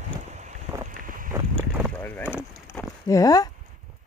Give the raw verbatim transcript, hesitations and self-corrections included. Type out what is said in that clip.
Try the van. Yeah.